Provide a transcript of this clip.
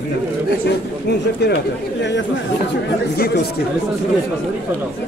Он же оператор. Я знаю. Гиковский. Александр Сергеевич, посмотри, пожалуйста.